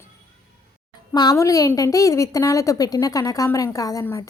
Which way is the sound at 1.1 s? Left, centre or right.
Left.